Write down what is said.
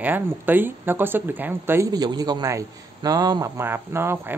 một tí, nó có sức đề kháng một tí. Ví dụ như con này nó mập mạp, nó khỏe.